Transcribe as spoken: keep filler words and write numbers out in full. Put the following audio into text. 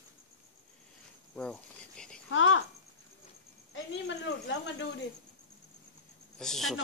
Well, พ่อไอ้นี่มันหลุดแล้วมาดูดิ this is.